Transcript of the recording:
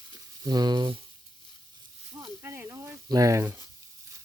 อืม ฮ้อนขนาดเนาะเฮ้ย แม่น